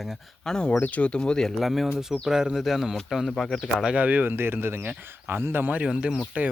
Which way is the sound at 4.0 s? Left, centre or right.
Right.